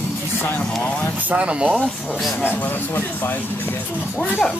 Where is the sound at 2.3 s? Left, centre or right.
Left.